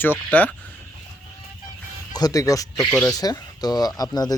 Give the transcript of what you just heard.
চোখটা ক্ষতিগ্রস্ত করেছে। তো আপনাদের।